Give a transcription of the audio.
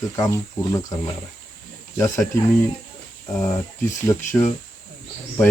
काम पूर्ण करणार आहे. यासाठी मी 30 लक्ष.